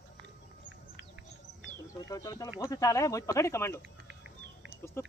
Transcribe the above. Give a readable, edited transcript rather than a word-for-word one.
चलो चलो चलो चलो चलो, बहुत अच्छा है, मोहित पकड़े कमांडो। दोस्तों।